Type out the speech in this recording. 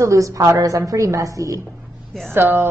To loose powders, I'm pretty messy. Yeah. So.